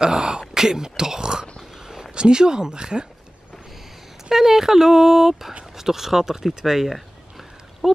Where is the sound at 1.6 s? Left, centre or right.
Centre.